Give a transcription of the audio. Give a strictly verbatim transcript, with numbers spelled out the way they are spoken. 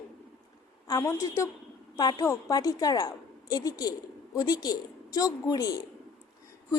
আমন্ত্রিত পাঠক পাঠিকারা এদিকে ওদিকে চোখ ঘুরিয়ে।